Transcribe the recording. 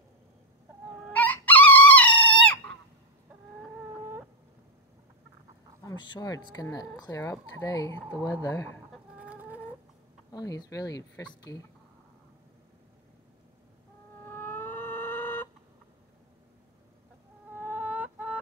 I'm sure it's gonna clear up today, the weather. Oh, he's really frisky.